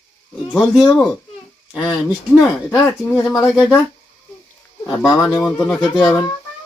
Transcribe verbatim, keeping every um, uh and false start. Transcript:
ঝোল দিয়ে দেবো। হ্যাঁ, মিষ্টি না এটা, চিংড়ি মাছের মালাইকারিটা। আর বাবা নেমন্তন্ন খেতে যাবেন।